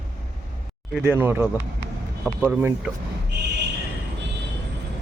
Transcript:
ಇದೆ ನೋಡ್ರಿ ಅದು ಅಪಾರ್ಟ್ಮೆಂಟು.